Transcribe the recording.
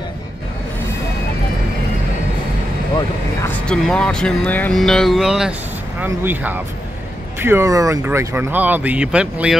Well, I got the Aston Martin there, no less, and we have purer and greater and hard the Bentley.